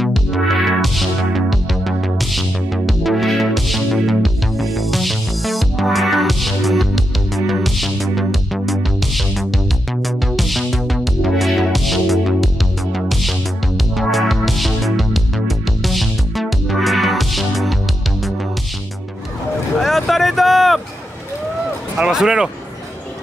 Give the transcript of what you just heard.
¡Adiós, Torito! Al basurero.